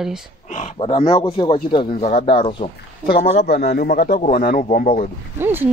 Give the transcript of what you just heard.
But amai vako sei kwachiita zvinhu zvakadaro so? Saka makabva nani, makatakurwa nani ubva kumba kwedu?